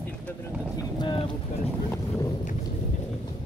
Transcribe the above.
Spilt en runde til med vodka Red Bull.